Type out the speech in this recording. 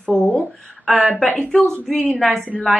Full, but it feels really nice and light.